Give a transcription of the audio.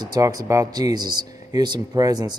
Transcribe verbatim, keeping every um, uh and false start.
It talks about Jesus. Here's some presents.